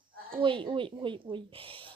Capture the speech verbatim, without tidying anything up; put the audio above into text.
Ой, ой, ой, ой.